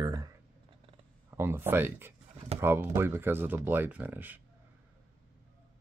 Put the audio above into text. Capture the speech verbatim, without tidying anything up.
On the fake, probably because of the blade finish.